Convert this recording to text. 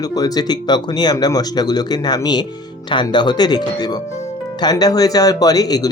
করেছে, ঠিক তখনই আমরা মশলাগুলোকে নামিয়ে ঠান্ডা হতে রেখে দেব। ঠান্ডা হয়ে যাওয়ার পরে এগুলো।